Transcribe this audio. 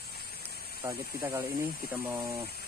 Target kita kali ini kita mau